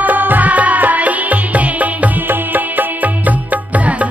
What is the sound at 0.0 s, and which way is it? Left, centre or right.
Music, right.